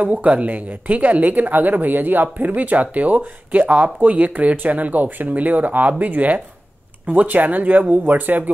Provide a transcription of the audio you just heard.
वो कर लेंगे, ठीक है। लेकिन अगर भैया जी आप फिर भी चाहते हो कि आपको ये क्रिएट चैनल का ऑप्शन मिले और आप भी जो है वो चैनल जो है वो व्हाट्सएप के